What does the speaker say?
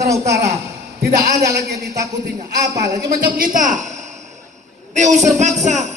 Utara tidak ada lagi yang ditakutinya, apalagi macam kita diusir paksa.